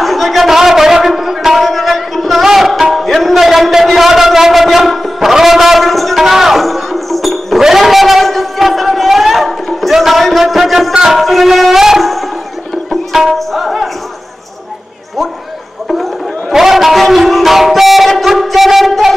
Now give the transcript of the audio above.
ನಿನಗೆ ನಾ ಭಯಬಿದ್ದು ನಿನ್ನ ಹೆಂಡತಿಯಾದ ದ್ರೌಪದಿಯ ಪರ್ವತ ಬಿಡುವುದಿಲ್ಲ. ದುಶ್ಯಾಸನನೇ. ತುಚ್ಛದಂತೆ.